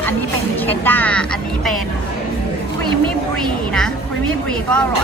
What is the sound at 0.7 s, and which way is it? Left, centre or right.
A woman's voice, centre.